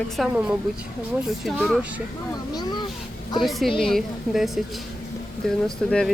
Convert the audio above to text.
Так само, мабуть, а може, чуть дорожче. Трусілі 10,99.